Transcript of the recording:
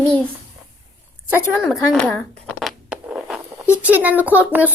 Saçmalama kanka. Hiçbir şeyden de korkmuyorsun.